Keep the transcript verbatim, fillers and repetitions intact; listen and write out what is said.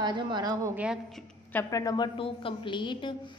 आज हमारा हो गया chapter number two complete.